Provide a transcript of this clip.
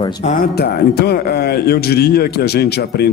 Ah, tá. Então, eu diria que a gente aprende.